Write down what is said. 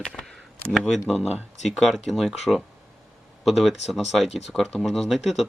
Не видно на цій карті, ну якщо подивитися на сайті, цю карту можна знайти, то.